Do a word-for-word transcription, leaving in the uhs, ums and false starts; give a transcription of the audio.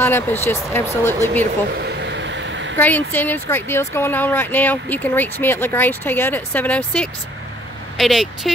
Lineup is just absolutely beautiful. Great incentives, great deals going on right now. You can reach me at LaGrange Toyota at seven oh six, eight eight two.